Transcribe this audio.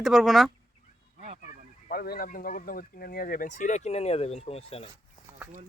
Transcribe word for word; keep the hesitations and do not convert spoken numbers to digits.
নিতে পারবো না? পারবেন, আপনি নগদ নগদ কিনে নিয়ে যাবেন, সিরা কিনে নিয়ে যাবেন, সমস্যা নাই।